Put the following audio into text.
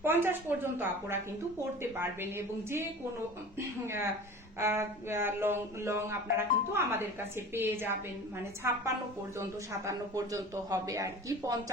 50 পর্যন্ত আপুরা কিন্তু পড়তে পারবেন এবং যে কোনো লং লং আপনারা কিন্তু আমাদের কাছে পেয়ে যাবেন, মানে 56 পর্যন্ত 57 পর্যন্ত হবে আর কি। 50।